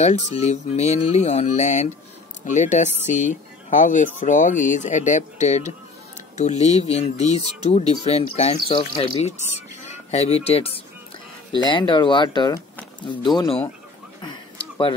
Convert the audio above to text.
Adults live mainly on land. Let us see how a frog is adapted to live in these two different kinds of habitats. Land और water दोनों पर।